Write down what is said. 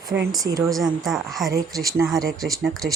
Friends, ఈరోజంతా హరే కృష్ణ హరే కృష్ణ కృష్ణ.